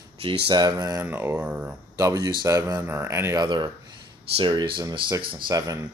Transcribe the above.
G7 or W7 or any other series in the 6 and 7.